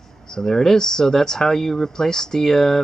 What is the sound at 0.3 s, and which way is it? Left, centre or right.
Speech, centre.